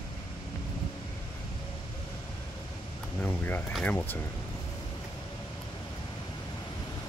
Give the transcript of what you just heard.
And then we got Hamilton.